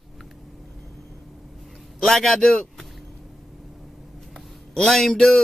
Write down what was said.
Like I do. Lame dude.